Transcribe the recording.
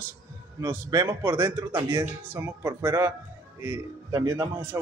Nos vemos por dentro, también somos por fuera, también damos esa